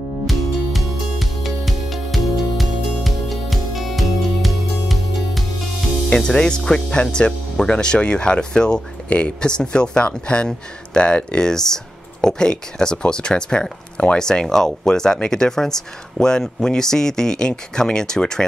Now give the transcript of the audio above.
In today's quick pen tip, we're going to show you how to fill a piston fill fountain pen that is opaque as opposed to transparent. And why you're saying, oh, what does that make a difference? When you see the ink coming into a